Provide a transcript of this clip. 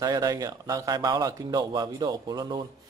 Thấy ở đây đang khai báo là kinh độ và vĩ độ của London.